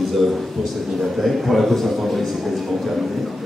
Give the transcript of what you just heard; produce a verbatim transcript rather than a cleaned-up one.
Œuvres pour cette médiathèque. Pour la cour Saint-André, c'est quasiment terminé.